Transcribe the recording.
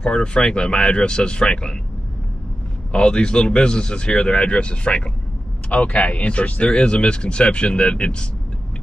Part of Franklin. My address says Franklin. All these little businesses here, their address is Franklin. Okay, interesting. So there is a misconception that it's